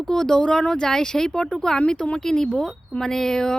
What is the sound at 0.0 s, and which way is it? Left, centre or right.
Speech, centre.